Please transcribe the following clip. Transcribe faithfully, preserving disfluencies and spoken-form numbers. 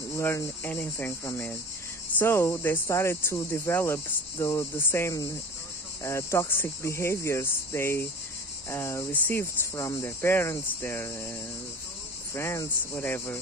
Learn anything from it. So they started to develop the, the same uh, toxic behaviors they uh, received from their parents, their uh, friends, whatever.